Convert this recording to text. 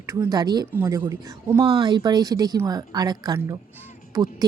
একটুখানি দাঁড়িয়ে মজা করি। ওমা, এই পারে এসে দেখি আর এক কাণ্ড। প্রত্যেক।